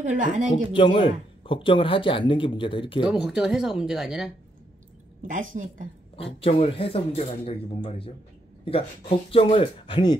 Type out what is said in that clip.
별로 안 한 게 문제야. 걱정을 하지 않는 게 문제다. 이렇게. 너무 걱정을 해서 문제가 아니라. 나시니까. 걱정을 해서 문제가 아니라 이게 뭔 말이죠? 그러니까 걱정을 아니.